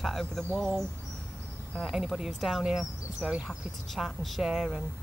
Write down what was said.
Chat over the wall. Anybody who's down here is very happy to chat and share and